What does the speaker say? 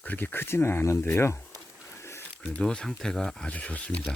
그렇게 크지는 않은데요. 그래도 상태가 아주 좋습니다.